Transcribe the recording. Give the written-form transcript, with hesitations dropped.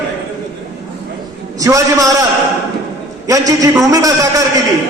शिवाजी महाराज यांची जी भूमिका साकार केली.